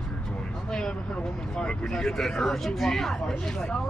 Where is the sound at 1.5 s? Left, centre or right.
Centre.